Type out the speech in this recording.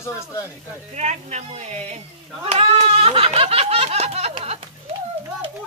S ove strane. Kragna mu je.